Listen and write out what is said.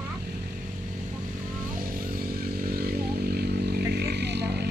Cute nila.